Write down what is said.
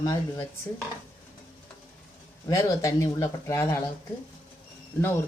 மாதிரி வச்சு வேர்வை தண்ணி உள்ளே பற்றாத அளவுக்கு இன்னும் ஒரு.